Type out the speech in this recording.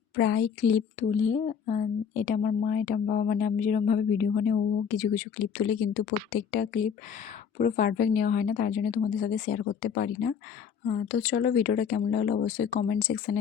প্রায় ক্লিপ তুলি। এটা আমার মা, এটা আমার বাবা, মানে আমি যেরকমভাবে ভিডিও বানাই ও কিছু কিছু ক্লিপ তুলে, কিন্তু প্রত্যেকটা ক্লিপ পুরো পারফেক্ট নেওয়া হয় না, তার জন্য তোমাদের সাথে শেয়ার করতে পারি না। তো চলো, ভিডিওটা কেমন লাগলো অবশ্যই কমেন্ট সেকশানে।